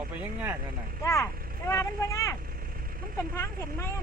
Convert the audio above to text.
ไปยากๆกันน่ะ จ้าแต่ว่ามันบ่ยาก มันเป็นทางเส้นไหม